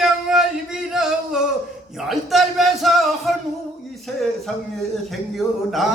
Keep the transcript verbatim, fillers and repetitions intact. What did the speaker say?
을 빌어 열달 배서 헌후 이 세상에 생겨나.